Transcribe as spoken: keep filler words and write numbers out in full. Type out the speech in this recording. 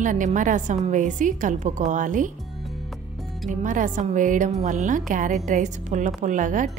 నిమ్మరసం వేసి కలుపుకోవాలి. నిమ్మరసం వేయడం వలన క్యారెట్ రైస్ పుల్ల పుల్లగా.